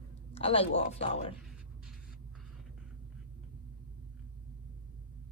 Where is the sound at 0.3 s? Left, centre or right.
Centre.